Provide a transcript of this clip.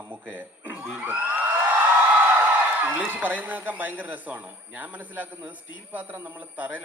മമ്മൂക്കയെ വീണ്ടും. ഇംഗ്ലീഷ് പറയുന്നതൊക്കെ ഭയങ്കര രസമാണ്. ഞാൻ മനസ്സിലാക്കുന്നത് സ്റ്റീൽ പാത്രം നമ്മൾ തറയിൽ.